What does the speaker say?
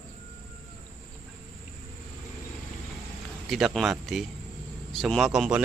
Tidak mati. Semua komponen.